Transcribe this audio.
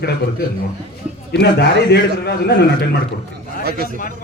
ಕಡೆ ಬರುತ್ತೆ, ಅದು ನೋಡಿ. ಇನ್ನ ದಾರಿ ಹೇಳಿದ್ರಲ್ಲ, ಅದನ್ನ ನಾನು ಅಟೆಂಡ್ ಮಾಡ್ಕೊಡ್ತೀನಿ.